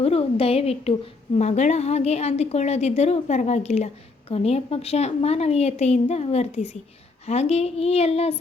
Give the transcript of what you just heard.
ದಯವಿಟ್ಟು ಮಗಳ ಹಾಗೆ ಅಂದುಕೊಳ್ಳದಿದ್ದರೂ ಪರವಾಗಿಲ್ಲ, ಕೊನೆಯ ಪಕ್ಷ ಮಾನವೀಯತೆಯಿಂದ ವರ್ತಿಸಿ. ಹಾಗೆ ಈ ಎಲ್ಲ.